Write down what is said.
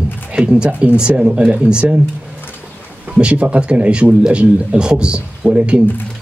حيت انت إنسان وأنا إنسان، ماشي فقط كنعيشوا لأجل الخبز، ولكن.